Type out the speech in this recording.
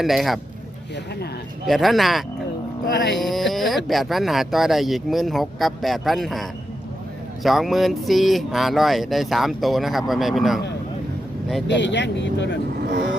ไหนครับ 8,500 8,500 เอออะไร 8,500ต่อได้อีก16,000กับ8,500 24,500ได้สามตัวนะครับพ่อแม่พี่น้องใน นี่ย่างดีตัวนั้น เอ